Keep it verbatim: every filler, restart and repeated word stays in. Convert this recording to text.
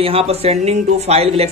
यहाँ पर sending to file.